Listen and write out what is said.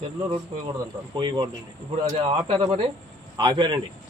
చెరువులో రోడ్డు పోయకూడదు అంటారు. పోయకూడదండి. ఇప్పుడు అది ఆపారా మరి? ఆపారండి.